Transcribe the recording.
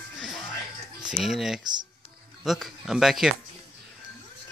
Phoenix. Look, I'm back here.